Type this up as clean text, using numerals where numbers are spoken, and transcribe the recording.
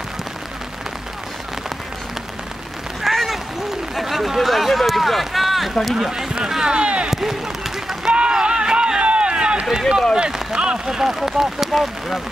Nie daj, nie daj, Ta linia. Nie daj. Stop, stop, stop, stop.